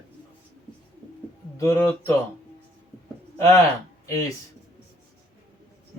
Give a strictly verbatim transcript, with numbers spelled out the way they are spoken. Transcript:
দূরত্ব, হ্যাঁ, এইচ।